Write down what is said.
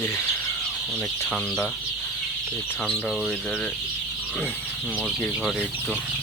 অনেক ঠান্ডা, তো এই ঠান্ডা ওয়েদারে মুরগির ঘরে একটু।